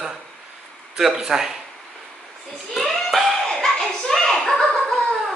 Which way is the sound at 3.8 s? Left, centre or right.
Centre.